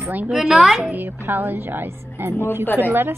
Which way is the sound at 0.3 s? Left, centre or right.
Centre.